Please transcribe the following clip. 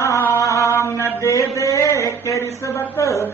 मैं दे दे के रिश्वत।